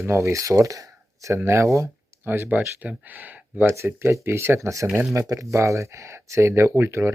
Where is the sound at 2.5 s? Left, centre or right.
Right.